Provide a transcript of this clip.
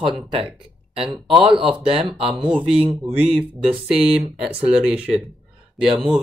Contact, and all of them are moving with the same acceleration. They are moving.